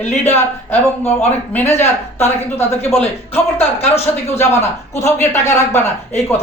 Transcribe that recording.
Leader এবং অনেক manager, তারা কিন্তু তাদেরকে বলে খবরদার কারোর সাথে কেউ যাবা না, কোথাও গিয়ে টাকা রাখবা না। এই কথা।